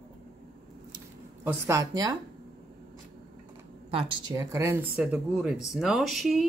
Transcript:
Ostatnia. Patrzcie, jak ręce do góry wznosi.